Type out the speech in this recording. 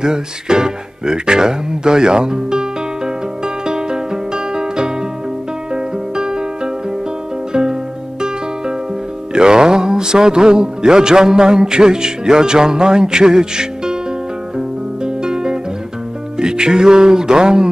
Əsgər, möhkəm dayan. Ya azad ol, ya candan keç, ya candan keç. İki yoldan.